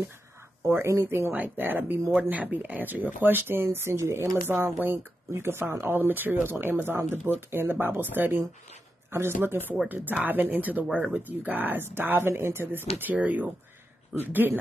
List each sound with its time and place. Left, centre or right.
0.7 s speech: right